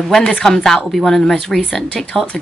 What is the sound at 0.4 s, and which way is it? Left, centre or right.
Speech, centre.